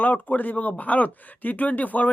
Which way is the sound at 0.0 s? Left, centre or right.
Left.